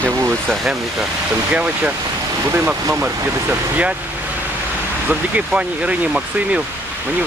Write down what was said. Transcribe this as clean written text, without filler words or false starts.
Вулиця Генріха Сенкевича, будинок номер 55. Завдяки пані Ірині Максимів мені